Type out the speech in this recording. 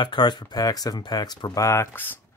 5 cards per pack, 7 packs per box.